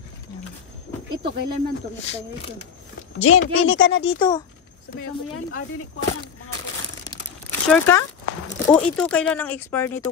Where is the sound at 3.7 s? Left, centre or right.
Centre.